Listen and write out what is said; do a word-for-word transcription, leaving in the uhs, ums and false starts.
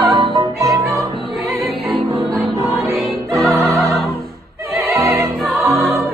Ain't no grave can hold my body down. Ain't no.